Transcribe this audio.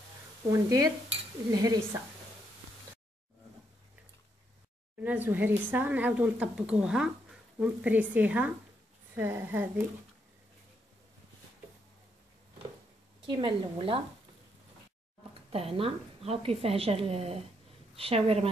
وندير الهريسه، مايونيز وهريسه، نعاودو نطبقوها ونبريسيها في هذه كيما الأولى. الطبق تاعنا هاو كيفاه جا الشاورما.